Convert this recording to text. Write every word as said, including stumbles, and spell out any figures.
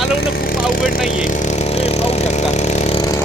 चालवणं खूप अवघड नाहीये, तुम्ही पाहू शकता.